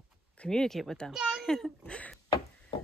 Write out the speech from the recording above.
communicate with them.